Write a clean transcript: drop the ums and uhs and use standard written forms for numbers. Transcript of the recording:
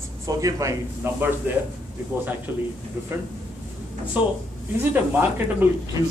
Forgive my numbers there, it was actually different. So is it a marketable